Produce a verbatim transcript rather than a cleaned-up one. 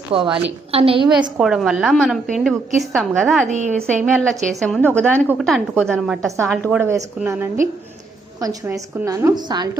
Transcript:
వేసుకోవాలి. ఆ నెయ్యి వేసుకోవడం వల్ల మనం పిండి ఉక్కిస్తాం కదా, అది సేమియాల్లా చేసే ముందు ఒకదానికొకటి అంటుకోదనమాట. సాల్ట్ కూడా వేసుకున్నానండి, కొంచెం వేసుకున్నాను సాల్ట్.